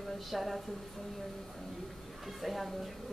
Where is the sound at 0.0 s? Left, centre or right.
Centre.